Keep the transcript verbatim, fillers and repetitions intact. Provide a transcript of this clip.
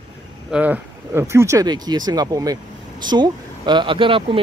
Future देखिए Singapore में। सो, अगर आपको।